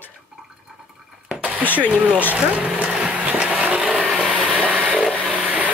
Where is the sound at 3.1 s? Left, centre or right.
Right.